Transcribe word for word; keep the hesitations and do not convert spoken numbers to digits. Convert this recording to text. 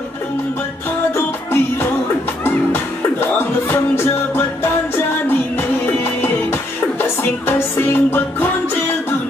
ꯄꯨꯝꯕ ꯊꯥꯗꯣꯛꯄꯤꯔꯣ ꯇꯥꯡꯅ ꯐꯪꯖꯕ ꯇꯥꯟꯖꯥꯅꯤꯅꯦ ꯇꯁꯦꯡ ꯇꯁꯦꯡꯕ ꯈꯣꯟꯖꯦꯜꯗꯨ।